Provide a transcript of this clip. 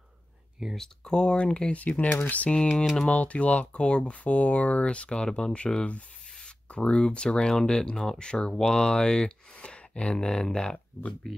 Here's the core in case you've never seen a Mul-T-Lock core before. It's got a bunch of grooves around it, not sure why. And then that would be